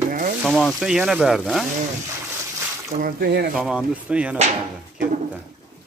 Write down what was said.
Somon ustidan yana berdi, ha? Somondan yana. Somonni ustidan yana berdi. Ketdi.